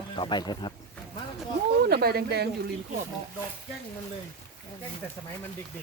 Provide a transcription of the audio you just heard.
ต่อไปเลยครับ นู้นน่ะใบแดงๆอยู่ริมขอบ ออกดอกแก้งมันเลยแก้งแต่สมัยมันเด็กๆ